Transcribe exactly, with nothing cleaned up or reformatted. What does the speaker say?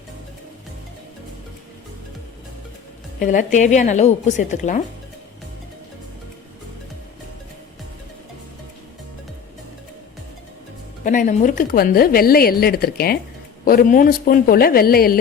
இதில் தேவையான அளவு உப்பு சேர்த்துக்கலாம். இப்போ நான் இந்த முறுக்குக்கு வந்து வெள்ளை எள்ளு எடுத்திருக்கேன். ஒரு மூணு ஸ்பூன் போல் வெள்ளை எள்ளு.